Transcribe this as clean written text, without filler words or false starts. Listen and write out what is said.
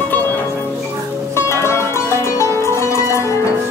(no speech)